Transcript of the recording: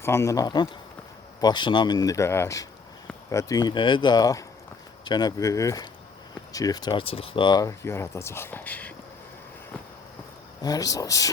Xanlıların başına mindilər və dünyaya da gənə böyük giriftarçılıqlar yaradacaqlar. Ərz olsun.